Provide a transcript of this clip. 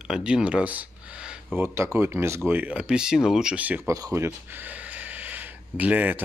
Один раз вот такой вот мезгой. Апельсины лучше всех подходят для этого.